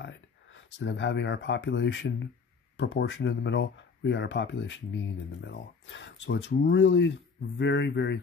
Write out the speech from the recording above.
Instead of having our population proportion in the middle, we got our population mean in the middle. So it's really very, very